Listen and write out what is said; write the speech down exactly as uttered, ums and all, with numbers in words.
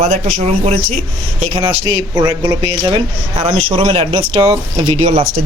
আলাদা একটা শোরুম করেছি, এখানে আসলে এই প্রোডাক্টগুলো পেয়ে যাবেন। আর আমি শোরুমের অ্যাড্রেসটাও ভিডিও লাস্টে।